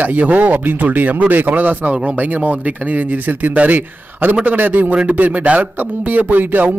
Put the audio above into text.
ஐயோ அப்படின்னு சொல்லிட்டு நம்மளுடைய கமலஹாசன் அவர்களும் பயங்கரமாக வந்துட்டு கண்ணீர் அஞ்சலி செலுத்தியிருந்தாரு. அது மட்டும் கிடையாது, இவங்க ரெண்டு பேருமே டேரக்டாக மும்பையே போயிட்டு அவங்க.